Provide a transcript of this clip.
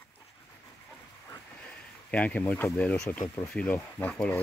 Che è anche molto bello sotto il profilo morfologico.